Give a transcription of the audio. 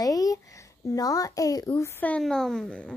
Not a ufin.